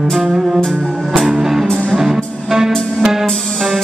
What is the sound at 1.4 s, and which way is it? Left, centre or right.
Music, centre.